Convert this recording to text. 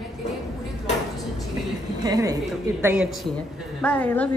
नहीं तो इतना ही अच्छी है। Bye, love you.